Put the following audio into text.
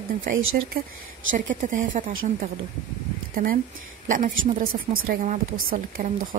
في اي شركة، شركات تتهافت عشان تاخده. تمام. لا، مفيش مدرسة في مصر يا جماعة بتوصل الكلام ده خالص.